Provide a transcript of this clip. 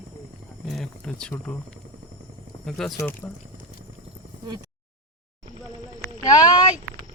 একটা ছোট, একটা ছোট। এই।